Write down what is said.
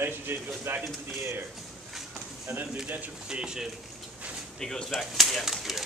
Nitrogen goes back into the air, and then through denitrification, it goes back into the atmosphere.